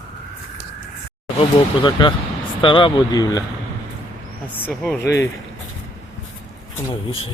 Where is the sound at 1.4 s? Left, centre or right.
Centre.